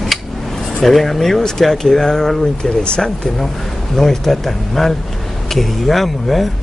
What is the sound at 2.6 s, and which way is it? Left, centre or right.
Speech, left.